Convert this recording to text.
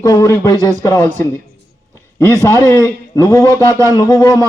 ఇంకో ఊరికి పోయి చేసుకురావాల్సింది. ఈసారి నువ్వువో కాక నువ్వువో.